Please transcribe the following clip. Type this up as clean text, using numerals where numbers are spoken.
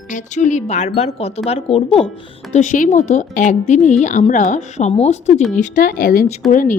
Actually বারবার কতবার করব, তো সেই মতো একদিনেই আমরা সমস্ত জিনিসটা অ্যারেঞ্জ করে নিই।